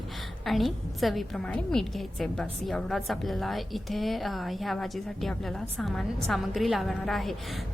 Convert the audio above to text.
आणि चवीप्रमाणे मीठ घ्यायचे. बस एवढाच आपल्याला इथे ह्या भाजीसाठी आपल्याला सामग्री लागणार आहे.